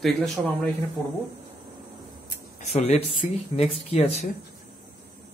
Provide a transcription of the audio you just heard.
তো এগুলো সব আমরা এখানে পড়বো। So let's see next কি আছে।